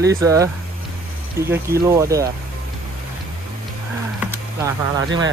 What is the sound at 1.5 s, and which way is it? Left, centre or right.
Speech, centre.